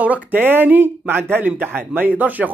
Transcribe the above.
أوراق تاني مع انتهاء الامتحان، ما يقدرش.